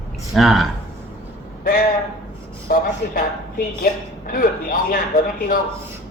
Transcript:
แต่ประวัติศาสตร์47คือสิเอายากกว่านะพี่น้อง